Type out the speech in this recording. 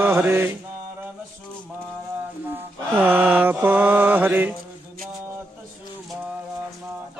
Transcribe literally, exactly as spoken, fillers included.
Hare Narana Sumarana Papa Hare. Nath Sumarana.